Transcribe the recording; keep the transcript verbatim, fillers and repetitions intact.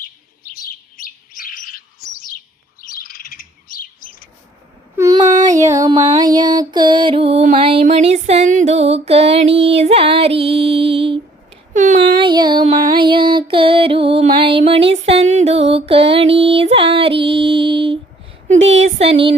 My my करू माय मणी संदूकणी झारी. My my करू माय मणी संदूकणी झारी. दिसनी.